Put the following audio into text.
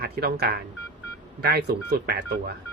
หัสที่ต้องการ ได้สูงสุด 8 ตัว